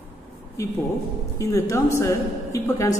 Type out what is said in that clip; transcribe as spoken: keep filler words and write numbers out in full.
இப்போது இந்த டேர்ம்ஸை இப்போ கேன்சல்.